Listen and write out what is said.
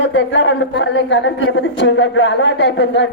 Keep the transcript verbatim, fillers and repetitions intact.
ఎట్లా వండుకోవాలి, కరెంట్ లేకపోతే చీకట్లో అలవాటు అయిపోయింది.